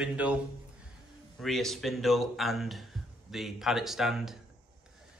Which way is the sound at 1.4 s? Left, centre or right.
Centre.